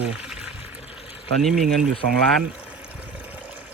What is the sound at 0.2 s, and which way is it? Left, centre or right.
Water, centre.